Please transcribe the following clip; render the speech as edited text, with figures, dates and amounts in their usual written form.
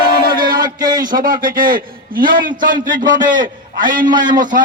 আমাদের আজকে এই সভা থেকে নিয়মতান্ত্রিকভাবে আইন।